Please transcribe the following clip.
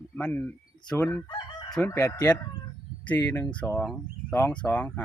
มัน 087 412 22